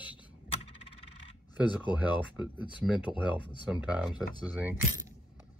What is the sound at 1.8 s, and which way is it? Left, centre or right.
Speech, centre.